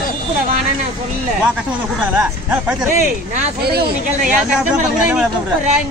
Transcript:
கூப்பிட வேணாம்னு நான் சொல்லல. வா கஸ்டமர் கூப்பிடுறாங்களா? ஏன் பைத்தியம்? ஏய், நான் சொல்றது உனக்கு கேளுடா. என் கஸ்டமரை கூட நீ கூப்பிடுற.